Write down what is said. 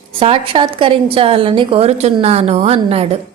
సాక్షాత్కరించాలని కోరుచున్నాను అన్నాడు.